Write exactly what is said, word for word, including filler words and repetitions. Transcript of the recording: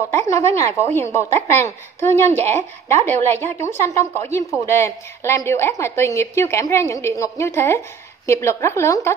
Tát nói với Ngài Phổ Hiền Bồ Tát rằng: thưa nhân giả, đó đều là do chúng sanh trong cõi Diêm Phù Đề làm điều ác mà tùy nghiệp chiêu cảm ra những địa ngục như thế, nghiệp lực rất lớn, có.